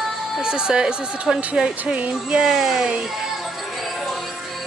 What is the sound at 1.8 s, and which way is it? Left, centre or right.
Speech, right.